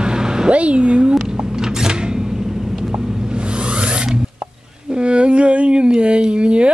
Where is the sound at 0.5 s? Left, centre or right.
Right.